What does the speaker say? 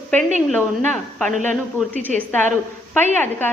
పెండింగ్లో ఉన్న పనులను పూర్తి చేస్తారు. పై అధికారులు.